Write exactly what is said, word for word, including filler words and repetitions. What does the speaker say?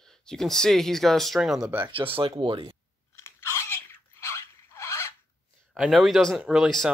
As you can see, he's got a string on the back, just like Woody. I know he doesn't really sound